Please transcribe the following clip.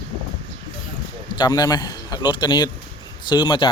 จำได้ไหมรถคันนี้ซื้อมาจาก